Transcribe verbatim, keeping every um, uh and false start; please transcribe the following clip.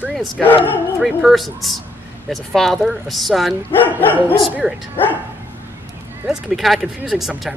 Experience God in three persons, as a Father, a Son, and a Holy Spirit. That can be kind of confusing sometimes.